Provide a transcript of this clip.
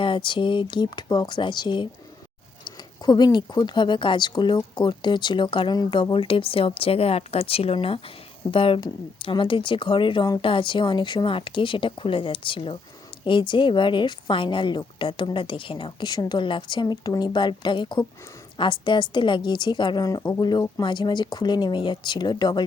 আছে, gift box আছে। খুবই নিখুঁতভাবে কাজগুলো করতে হচ্ছিলো, কারণ ডবল টেপ সব জায়গায় আটকাচ্ছিল না। এবার আমাদের যে ঘরের রঙটা আছে অনেক সময় আটকে সেটা খুলে যাচ্ছিলো। এই যে এবার এর ফাইনাল লুকটা তোমরা দেখে নাও, কি সুন্দর লাগছে। আমি টুনি বাল্বটাকে খুব আস্তে আস্তে লাগিয়েছি, কারণ ওগুলো মাঝে মাঝে খুলে নেমে যাচ্ছিলো ডবল।